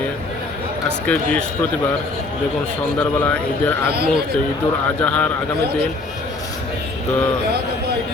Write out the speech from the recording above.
আজকে বৃহস্পতিবার, দেখুন সন্ধ্যাবেলা ঈদের আগ মুহূর্তে, ঈদুল আজহার আগামী দিন। তো।